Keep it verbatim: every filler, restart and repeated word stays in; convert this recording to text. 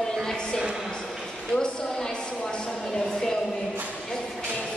The next eight months. It was so nice to watch some of them filming and, and.